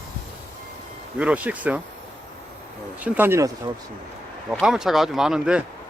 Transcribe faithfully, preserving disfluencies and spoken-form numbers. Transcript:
유로 육 어, 신탄진에서 작업했습니다. 화물차가 아주 많은데.